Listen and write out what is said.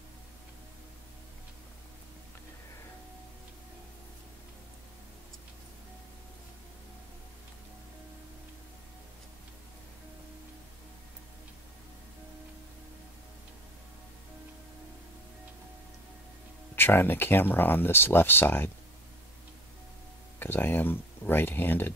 Trying the camera on this left side because I am right-handed.